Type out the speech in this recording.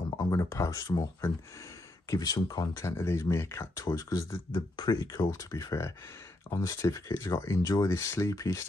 I'm going to post them up and give you some content of these Meerkat toys because they're pretty cool, to be fair. On the certificate, it's got enjoy the sleepiest